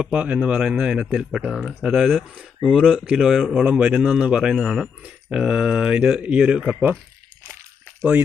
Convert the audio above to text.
കപ്പ എന്ന് പറയുന്ന ഇനത്തിൽപ്പെട്ടതാണ്. അതായത് 100 കിലോയോളം വരുന്നെന്ന് പറയുന്നതാണ് ഇത് ഈ ഒരു കപ്പ. അപ്പോൾ.